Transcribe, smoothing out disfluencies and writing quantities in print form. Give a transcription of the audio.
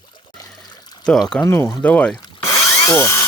Так, а ну, давай. О.